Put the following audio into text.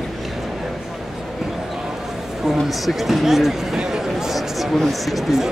Women's 60 meter, women's 60.